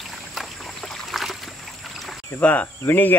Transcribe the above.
இப்போ வினிகர்.